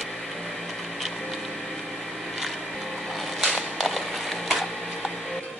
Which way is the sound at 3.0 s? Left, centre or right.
Centre.